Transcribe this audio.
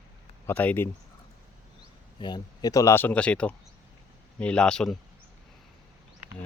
Patay din. Ayan. Ito lason kasi ito. May lason.